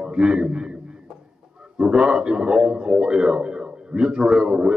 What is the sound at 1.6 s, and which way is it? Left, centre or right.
A man's voice, centre.